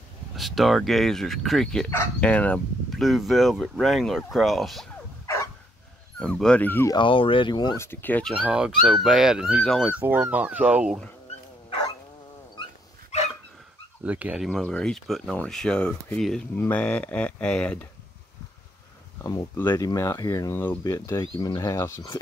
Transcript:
A Stargazer's Cricket and a Blue Velvet Wrangler cross. And buddy, he already wants to catch a hog so bad, and he's only 4 months old. Look at him over there. He's putting on a show. He is mad. I'm gonna let him out here in a little bit and take him in the house and